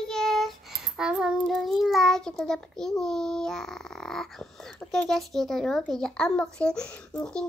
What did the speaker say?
Guys, alhamdulillah kita dapat ini ya. Oke guys, gitu dulu video unboxing. Mungkin.